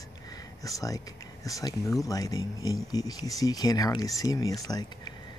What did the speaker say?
It's like mood lighting, and you see, you can't hardly see me. It's like.